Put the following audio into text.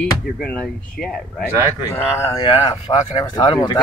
Eat, you're gonna shit, right? Exactly. Yeah, fuck, I never thought about that.